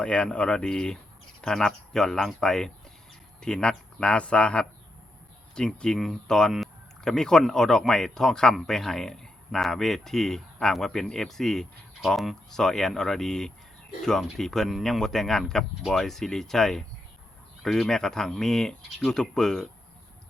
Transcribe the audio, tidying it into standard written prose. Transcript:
แอนอรดี ถ้านับย้อนหลังไป ที่หนักหนาสาหัส จริงๆ ตอนก็มีคนเอาดอกไม้ทองคำไปให้หน้าเวทีอ้างว่าเป็น FC ของซอแอนอรดี ช่วงที่เพิ่นยังบ่แต่งงานกับบอยศิริชัย หรือแม้กระทั่งมียูทูบเบอร์